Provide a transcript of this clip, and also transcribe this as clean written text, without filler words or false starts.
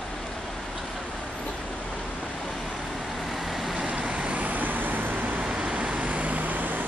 (no speech)